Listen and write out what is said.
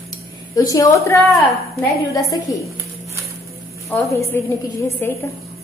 Eu tinha outra, né, grill dessa aqui. Ó, vem esse livrinho aqui de receita.